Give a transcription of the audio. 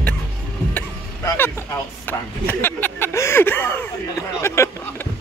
That is outstanding.